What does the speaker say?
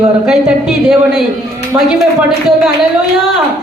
கைத்தட்டி தேவனை மகிமைப்படுத்துவோமே. அல்லேலூயா.